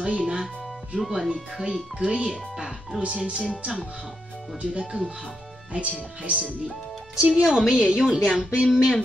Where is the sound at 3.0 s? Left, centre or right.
Right.